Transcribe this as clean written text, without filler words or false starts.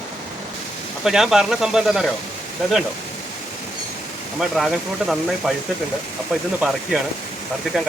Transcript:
അപ്പോൾ ഞാൻ പറഞ്ഞ സംഭവം എന്താണെന്നറിയോ? ഇത് കണ്ടോ, നമ്മുടെ ഡ്രാഗൺ ഫ്രൂട്ട് നന്നായി പഴുത്തിട്ടുണ്ട്. അപ്പോൾ ഇതൊന്ന് പറിക്കുകയാണ്. പറിച്ചിട്ട് ഞാൻ